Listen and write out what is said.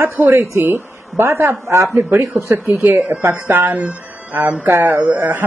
बात हो रही थी, बात आपने बड़ी खूबसूरत की कि पाकिस्तान का।